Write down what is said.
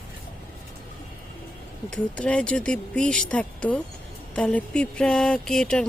ধুতরায় যদি বিষ থাকতো তাহলে পিঁপড়া কি এটার